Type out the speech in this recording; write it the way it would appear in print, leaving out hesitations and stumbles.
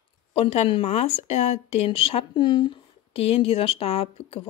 Und dann maß er den Schatten, den dieser Stab geworfen